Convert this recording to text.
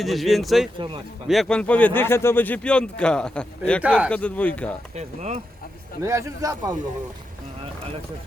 Powiedzieć więcej? Co masz pan? Bo jak pan powie dychę, to będzie piątka. A jak Tak. piątka, to dwójka. Pewno? No ja żem zapał, no. No, ale to.